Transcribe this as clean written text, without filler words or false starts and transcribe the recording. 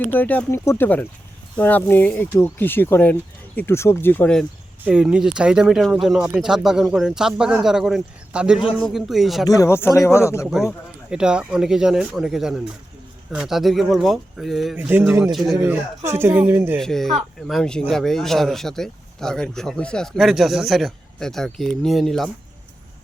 কিন্তু এটা আপনি করতে পারেন। ধরেন আপনি একটু কৃষি করেন, একটু সবজি করেন, এই নিজের চাহিদা মেটানোর জন্য আপনি ছাদ বাগান করেন। ছাদ বাগান যারা করেন তাদের জন্য কিন্তু এই সারটা দুইটা বস্তা লাগে অনেক অনেক উপকারী। এটা অনেকে জানেন, অনেকে জানেন না। তাদেরকে বলবো, এই যে গেঞ্জি বিন্দে, ছেলে গেল, শীতের গেঞ্জি বিন্দে। সে ময়মনসিংহ যাবে এই সারের সাথে, তার খুব শখ হয়েছে আজকে ঘুরতে গাড়ি যাচ্ছে যাবে। সাইডে। তাই তাকে নিয়ে নিলাম।